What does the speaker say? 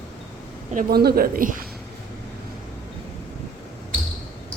এটা বন্ধ করে দিই।